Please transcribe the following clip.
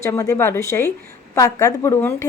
त्याच्यामध्ये बालुशाही पाकात बुडवून.